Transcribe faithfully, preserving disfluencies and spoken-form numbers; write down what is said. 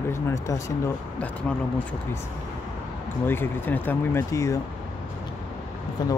Vez no le está haciendo lastimarlo mucho Chris. Como dije, Cristian está muy metido, buscando.